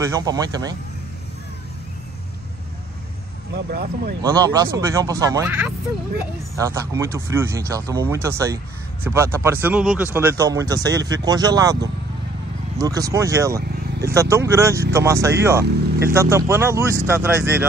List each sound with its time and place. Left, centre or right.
0.0 s speech: centre
3.5 s speech: right
4.2 s speech: centre
13.6 s vehicle: right
14.1 s speech: centre